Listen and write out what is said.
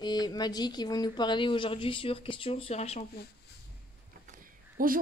Et Magic qui vont nous parler aujourd'hui sur Questions sur un champion. Bonjour.